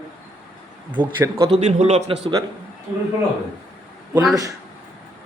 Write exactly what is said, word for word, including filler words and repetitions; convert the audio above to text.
ভুগছেন, কতদিন হলো আপনার সুগার? পনেরো ষোলো হবে। পনেরো।